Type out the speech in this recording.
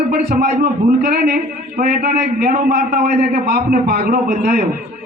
પણ સમાજમાં ભૂલ કરે ને તો એટાણે એક મેણો મારતા હોય છે કે બાપને પાઘડો બંધાયો.